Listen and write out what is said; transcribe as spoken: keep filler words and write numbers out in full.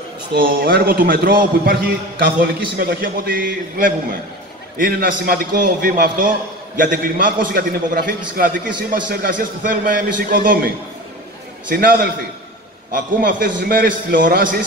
Στο έργο του μετρό, όπου υπάρχει καθολική συμμετοχή από ό,τι βλέπουμε. Είναι ένα σημαντικό βήμα αυτό για την κλιμάκωση, για την υπογραφή της κλαδικής σύμβασης εργασίας που θέλουμε εμείς οι οικοδόμοι. Συνάδελφοι, ακούμε αυτές τις μέρες τηλεοράσεις.